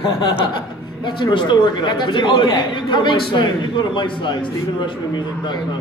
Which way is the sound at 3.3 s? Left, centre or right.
Left.